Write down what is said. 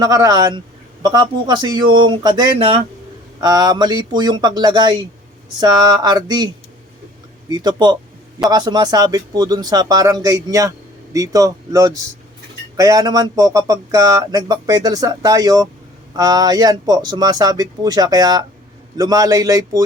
Nakaraan, baka po kasi yung kadena, mali po yung paglagay sa RD. Dito po. Baka sumasabit po dun sa parang guide niya dito, Lods. Kaya naman po kapag nag-backpedal tayo, yan po, sumasabit po siya kaya lumalaylay po.